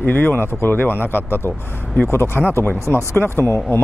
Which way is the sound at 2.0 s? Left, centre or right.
Left.